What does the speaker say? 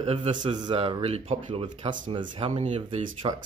If this is really popular with customers, how many of these trucks